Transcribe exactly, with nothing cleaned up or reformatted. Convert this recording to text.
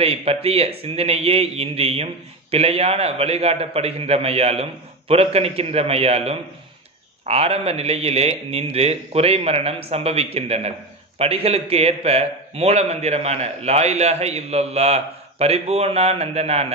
பற்றிய சிந்தனையே இன்றியும் பிழையான வழிகாட்டப்படுகின்றமையாலும் புறக்கணிக்கின்றமையாலும் ஆரம்ப நிலையிலே நின்று குறை மரணம் சம்பவிக்கின்றனர். படிகளுக்கு ஏற்ப மூல மந்திரமான லா இலாஹ இல்லல்லாஹ் பரிபூர்ணானந்தனான.